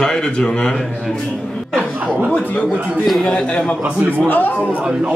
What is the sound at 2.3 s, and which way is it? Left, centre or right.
A man's voice, left.